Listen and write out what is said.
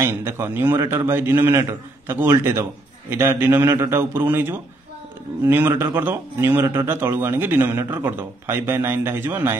ଦେଖ, ନ୍ୟୁମରେଟର ବାଇ ଡିନୋମିନେଟର, ତାକୁ ଓଲଟେଇ ଦେବ। ଏଇଟା ଡିନୋମିନେଟରଟା ଉପରକୁ ନେଇଯିବ, ନ୍ୟୁମରେଟର କରିଦେବ, ନ୍ୟୁମରେଟରଟା ତଳକୁ ଆଣିକି ଡିନୋମିନେଟର କରିଦେବ। 5 ବାଇ 9ଟା ହେଇଯିବ 9।